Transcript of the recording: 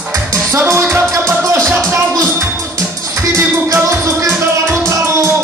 Să nu uităm că pe 27 august Speedy cu Căluțu cântă la nunta lui.